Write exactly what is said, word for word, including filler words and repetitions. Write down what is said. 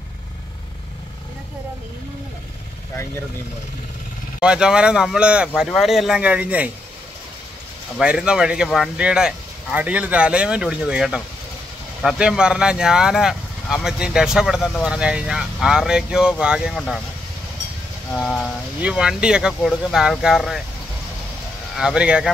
ഇതിനൊക്കെ ഓരോ നിയമങ്ങളുണ്ട്. ഭയങ്കര നിയമമായി. അച്ഛന്മാരെ, നമ്മള് പരിപാടിയെല്ലാം കഴിഞ്ഞേ വരുന്ന വഴിക്ക് വണ്ടിയുടെ അടിയിൽ അലൈൻമെന്റ് ഒടിഞ്ഞു പോയി കേട്ടോ. സത്യം പറഞ്ഞാൽ ഞാൻ അമ്മച്ചിയും രക്ഷപ്പെടുന്നെന്ന് പറഞ്ഞു കഴിഞ്ഞാൽ ആരുടെയൊക്കെയോ ഭാഗ്യം കൊണ്ടാണ്. ഈ വണ്ടിയൊക്കെ കൊടുക്കുന്ന ആൾക്കാരുടെ അവർ കേൾക്കാൻ.